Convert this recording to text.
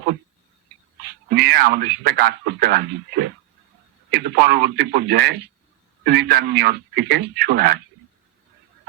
নিয়ে আমাদের সাথে কাজ করতে রাজি ছিলেন, কিন্তু পরবর্তী পর্যায়ে তিনি তার নিয়ত থেকে সরে আসেন।